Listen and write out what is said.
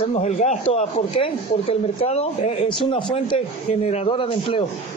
El gasto, ¿por qué? Porque el mercado es una fuente generadora de empleo.